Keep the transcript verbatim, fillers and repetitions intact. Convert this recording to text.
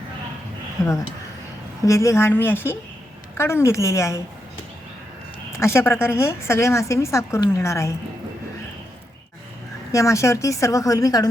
हे बघा, यातली घाण मी अशी काढून घेतलेली आहे. अशा प्रकारे हे सगळे मासे मी साफ करून घेणार आहे. या माशावरती सर्व खवल मी काढून.